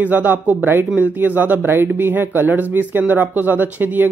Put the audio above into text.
ज़्यादा आपको ब्राइट मिलती है, ज़्यादा ब्राइट भी है, कलर्स भी इसके अंदर आपको ज़्यादा अच्छे दिए।